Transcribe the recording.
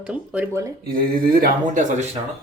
ഒരുപോലെ. ഇത് രാമുവിന്റെ സജഷനാണ്.